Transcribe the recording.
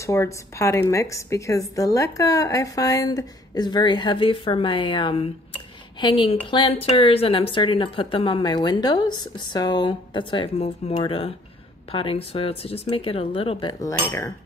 Towards potting mix because the leca I find is very heavy for my hanging planters, and I'm starting to put them on my windows. So that's why I've moved more to potting soil to just make it a little bit lighter.